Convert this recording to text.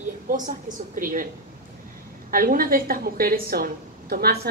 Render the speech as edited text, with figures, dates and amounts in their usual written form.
Y esposas que suscriben. Algunas de estas mujeres son Tomasa